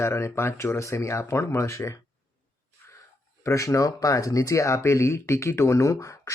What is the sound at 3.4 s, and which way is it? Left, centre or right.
Speech, left.